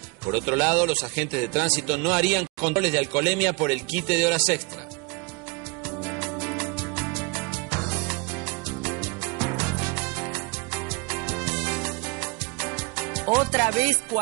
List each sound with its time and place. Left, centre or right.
0.2 s a man's voice: right
5.9 s music: centre